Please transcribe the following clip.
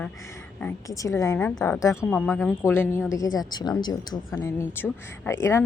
কী ছিল জানি না। তা দেখো মাম্মাকে আমি কোলে নিয়ে ওদিকে যাচ্ছিলাম, যেহেতু ওখানে নিচু। আর এরা।